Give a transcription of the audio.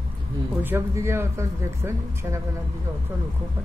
ওইসব দিকে অত দেখতো না, ছেনাপেনার দিকে অত লক্ষ্য করে।